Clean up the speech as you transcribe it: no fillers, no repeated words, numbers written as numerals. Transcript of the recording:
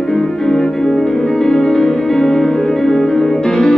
(no speech)